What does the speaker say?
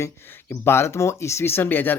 કે ભારતમાં ઈસવીસન 2000.